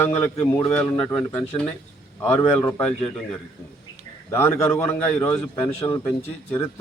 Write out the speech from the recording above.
వికలాంగులకి 3,000 ఉన్నటువంటి పెన్షన్ని 6,000 రూపాయలు చేయడం జరుగుతుంది. దానికి అనుగుణంగా ఈరోజు పెన్షన్లు పెంచి చరిత్ర.